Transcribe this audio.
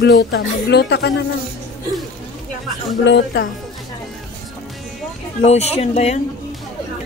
Gluta. Magluta ka na lang. Gluta. Lotion ba yan?